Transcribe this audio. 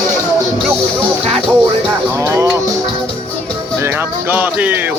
ลูกค้าโทรเลยค่ะ อ๋อ นี่ครับก็ที่